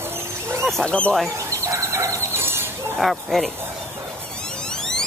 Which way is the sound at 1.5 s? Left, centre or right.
Right.